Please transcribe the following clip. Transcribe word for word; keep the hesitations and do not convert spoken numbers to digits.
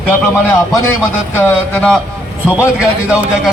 त्याप्रमाणे आपणही मदत क- त्यांना सोबत घ्या जिजाऊच्या.